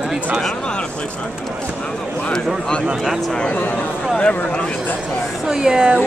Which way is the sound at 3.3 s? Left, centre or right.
Left.